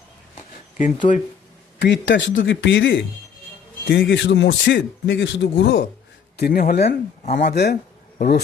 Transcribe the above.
কিন্তু ওই পীরটা শুধু কি পীরই? তিনি কি শুধু মুর্শিদ? তিনি কি শুধু গুরু? তিনি হলেন আমাদের।